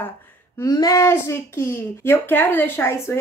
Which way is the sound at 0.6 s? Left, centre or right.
Left.